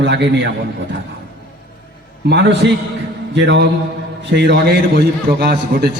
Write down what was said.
লাগেনি এমন কথা না। মানসিক যে রং, সেই রঙের বহিঃপ্রকাশ ঘটেছে।